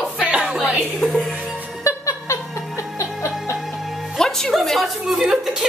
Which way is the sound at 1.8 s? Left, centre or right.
Left.